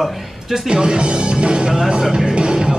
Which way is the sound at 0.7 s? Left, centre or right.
Centre.